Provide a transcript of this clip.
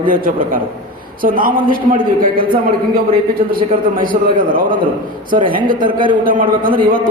WHO ಪ್ರಕಾರ. So ನಾವು ಒಂದಿಷ್ಟು ಮಾಡಿದ್ವಿ ಕೆಲಸ ಮಾಡಿ. ಹಿಂಗೆ ಒಬ್ರು AP Chandrashekhar ಅಂತ ಮೈಸೂರದಾಗ ಅದಾರ, ಅವ್ರಂದ್ರು, ಸರ್, ಹೆಂಗೆ ತರಕಾರಿ ಊಟ ಮಾಡ್ಬೇಕಂದ್ರೆ ಇವತ್ತು.